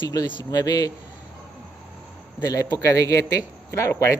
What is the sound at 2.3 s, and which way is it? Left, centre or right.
A man's voice, left.